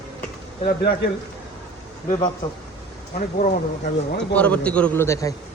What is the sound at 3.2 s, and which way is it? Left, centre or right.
Speech, left.